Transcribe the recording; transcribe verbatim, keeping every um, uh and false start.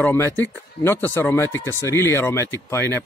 Aromatic, not as aromatic as a really aromatic pineapple.